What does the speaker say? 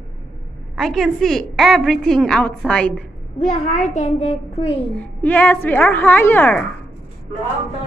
I can see everything outside. We are higher than the tree. Yes, we are higher.